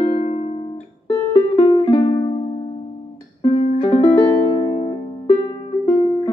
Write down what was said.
(no speech)